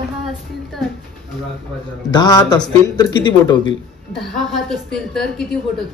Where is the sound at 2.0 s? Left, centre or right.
Centre.